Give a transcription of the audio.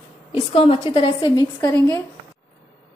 इसको हम अच्छी तरह से मिक्स करेंगे।